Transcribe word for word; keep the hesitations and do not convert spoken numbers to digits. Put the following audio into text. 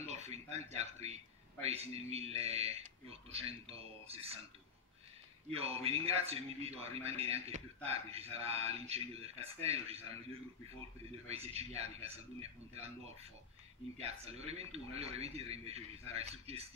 Landolfo e in tanti altri paesi nel milleottocentosessantuno. Io vi ringrazio e vi invito a rimanere anche più tardi, ci sarà l'incendio del castello, ci saranno i due gruppi folk dei due paesi ciliati, Casalduni e Pontelandolfo, in piazza alle ore ventuno, alle ore ventitré invece ci sarà il suggestivo